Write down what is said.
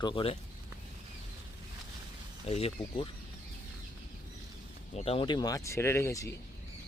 করে। এই যে পুকুর, মোটামুটি মাছ ছেড়ে রেখেছি।